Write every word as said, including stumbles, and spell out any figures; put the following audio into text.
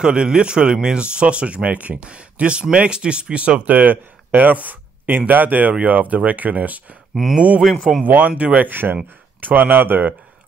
Literally means sausage making. This makes this piece of the earth in that area of the Reykjanes moving from one direction to another.